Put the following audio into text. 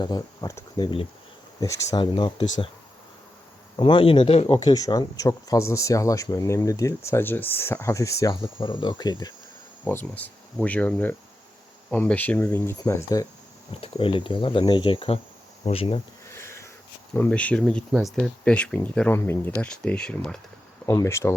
Ya da artık ne bileyim eski sahibi ne yaptıysa. Ama yine de okey şu an. Çok fazla siyahlaşmıyor. Nemli değil. Sadece hafif siyahlık var. O da okeydir. Bozmaz. Buji ömrü 15-20 bin gitmez de artık öyle diyorlar da NGK orijinal. 15-20 gitmez de 5000 gider, 10.000 gider. Değişirim artık. 15 dolar.